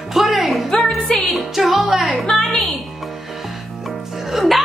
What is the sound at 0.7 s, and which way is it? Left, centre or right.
Music, centre.